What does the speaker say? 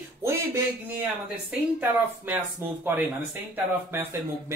ওই বেগ নিয়ে আমাদের centre of mass move করে, মানে সেন্টার অফ ম্যাসের মুভমেন্ট।